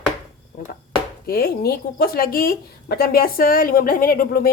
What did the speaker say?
Nampak? Okey, ni kukus lagi macam biasa 15 minit, 20 minit.